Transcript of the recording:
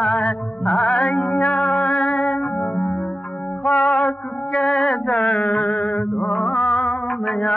आइयाँ खाक के दर्दों में।